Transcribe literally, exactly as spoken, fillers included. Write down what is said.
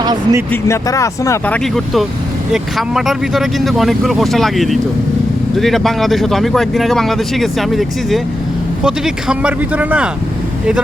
রাজনীতিক নেতারা আছে না, তারা কি করতো, এই খাম্বাটার ভিতরে কিন্তু অনেকগুলো পোস্টার লাগিয়ে দিত। যদি এটা বাংলাদেশ হতো, আমি কয়েকদিন আগে বাংলাদেশে গেছি, আমি দেখছি যে প্রতিটি খাম্বার ভিতরে না এই।